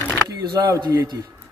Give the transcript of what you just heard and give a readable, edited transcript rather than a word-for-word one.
یہِ زاو تہِ ییٚتی۔